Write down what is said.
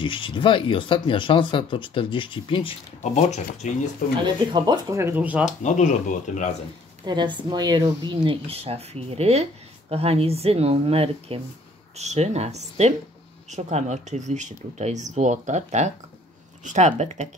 32 i ostatnia szansa to 45 oboczek, czyli nie spełniło. Ale tych oboczków jak dużo. No dużo było tym razem. Teraz moje rubiny i szafiry. Kochani, z numerkiem 13. Szukamy oczywiście tutaj złota, tak? Sztabek taki.